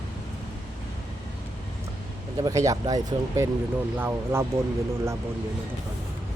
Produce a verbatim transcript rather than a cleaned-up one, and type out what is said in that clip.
มันจะไปขยับได้เฟืองเป็นอยู่โน่นเราเราบนอยู่โน่นเราบนอยู่โน่นทุกคน